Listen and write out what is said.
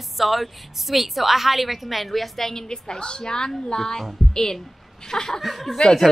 So sweet. So I highly recommend. We are staying in this place, Xianlai Inn. Such a